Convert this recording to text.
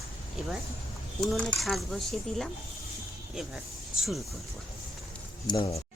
এবার উনুনে ছাঁচ বসিয়ে দিলাম, এবার শুরু করব। দাঁড়াও।